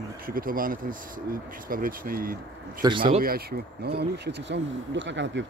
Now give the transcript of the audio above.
Przygotowany ten z fabryczny i mały Też selot? Jasiu. No oni wszyscy są do haka najpierw.